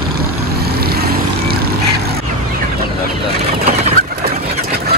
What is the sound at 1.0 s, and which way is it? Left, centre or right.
Vehicle, right.